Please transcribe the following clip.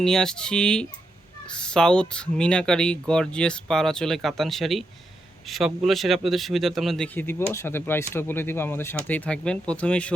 নিয়ে আসছি south meenakari gorgeous পাড় আঁচলে কাতান শাড়ি। সবগুলো শাড়ি আপনাদের সুবিধার্থে আমরা দেখিয়ে দিব, সাথে প্রাইসটা বলে দিব, আমাদের সাথেই থাকবেন। প্রথমেই।